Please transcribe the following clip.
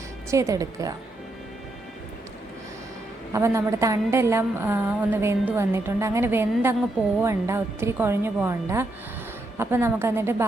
ചെയ്തെടുക്കുക. അപ്പം നമ്മുടെ തണ്ടെല്ലാം ഒന്ന് വെന്ത് വന്നിട്ടുണ്ട്. അങ്ങനെ വെന്തങ്ങ് പോവണ്ട, ഒത്തിരി കുഴഞ്ഞു പോവണ്ട. അപ്പം നമുക്കെന്നിട്ട്.